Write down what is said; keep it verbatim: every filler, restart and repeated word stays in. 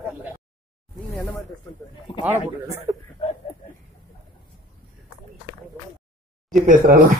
பேசுற அளவுக்கு.